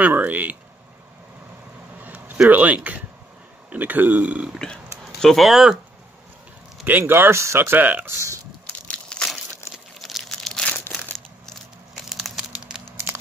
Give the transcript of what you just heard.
Memory. Spirit Link. And the code. So far, Gengar sucks ass.